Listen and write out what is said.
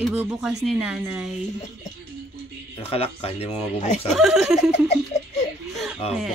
Ibubukas ni nanay. Naka-lock ka, hindi mo mabubuksan. Oh, Ayan.